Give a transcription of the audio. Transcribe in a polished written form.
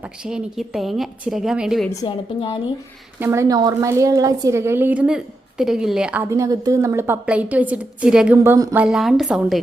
പക്ഷേ എനിക്ക് തേങ്ങ ചിരകാൻ വേണ്ടി മേടിച്ചതാണ്. ഇപ്പം നമ്മൾ നോർമലി ഉള്ള ചിരകയിലിരുന്ന് തിരകില്ലേ, അതിനകത്ത് നമ്മൾ പ്ലേറ്റ് വെച്ചിട്ട് ചിരകുമ്പം വല്ലാണ്ട് സൗണ്ട്.